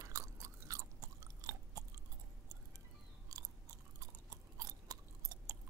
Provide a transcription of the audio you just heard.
(no speech)